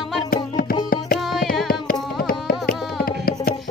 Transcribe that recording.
আমার বন্ধু দয়াময়।